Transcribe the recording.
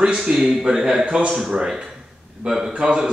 3-speed, but it had a coaster brake. But because it was